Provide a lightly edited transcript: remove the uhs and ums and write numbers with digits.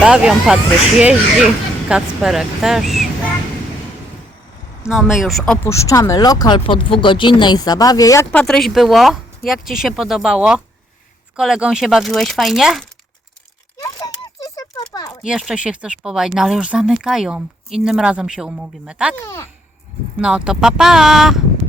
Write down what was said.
Bawią, Patryś jeździ, Kacperek też. No my już opuszczamy lokal po dwugodzinnej zabawie. Jak, Patryś, było? Jak ci się podobało? Z kolegą się bawiłeś fajnie? Jeszcze się pobawić. Jeszcze się chcesz pobawić, no ale już zamykają. Innym razem się umówimy, tak? Nie. No to pa pa!